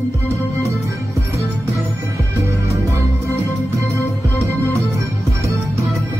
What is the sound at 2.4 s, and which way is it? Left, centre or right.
Music, right.